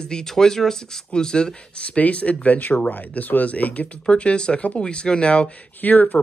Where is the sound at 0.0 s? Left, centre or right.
Centre.